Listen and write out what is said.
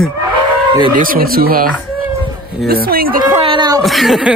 Yeah, this one too high. Yeah. The swings are crying out.